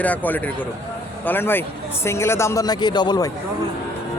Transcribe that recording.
সেরা কোয়ালিটির গরু। বলেন ভাই, সিঙ্গেলের দাম দর নাকি ডবল ভাই?